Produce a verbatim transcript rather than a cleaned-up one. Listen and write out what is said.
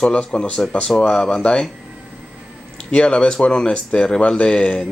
Consolas cuando se pasó a Bandai, y a la vez fueron este rival de.